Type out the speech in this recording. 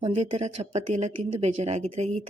ಒಂದೇ ಥರ ಚಪಾತಿ ಎಲ್ಲ ತಿಂದು ಬೇಜಾರಾಗಿದ್ದರೆ ಈ.